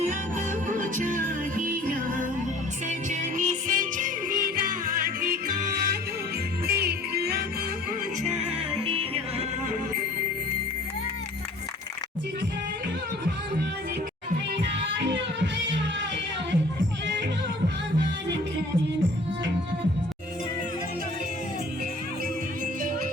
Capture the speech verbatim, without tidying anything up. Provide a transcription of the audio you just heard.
अब চাহিয়া সজনি সজনি রাধিকালো দেখ अब চাহিয়া। খেলা ভাঙার। খেলা ভাঙার খেলা।